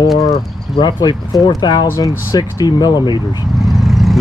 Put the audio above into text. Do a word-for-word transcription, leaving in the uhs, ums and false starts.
Or roughly four thousand sixty millimeters.